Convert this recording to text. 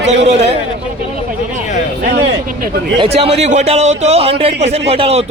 विरोध आहे. याच्यामध्ये घोटाळा होतो, 100% घोटाळा होतो.